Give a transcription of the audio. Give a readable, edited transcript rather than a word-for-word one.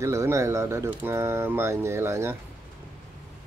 Cái lưỡi này là đã được mài nhẹ lại nha.